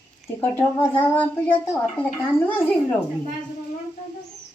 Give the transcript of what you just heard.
તે કઠો પાછા પડ્યો તો આપણે કાનમાં જીવરો. બાજરો લણતા હતા.